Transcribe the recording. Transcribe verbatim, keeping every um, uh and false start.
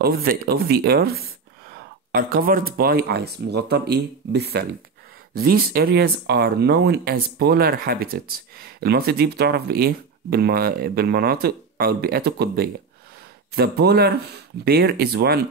Of the of the earth are covered by ice، مغطاة بإيه؟ بالثلج. These areas are known as polar habitats. المناطق دي بتعرف بإيه؟ بالم... بالمناطق أو البيئات القطبية. The polar bear is one.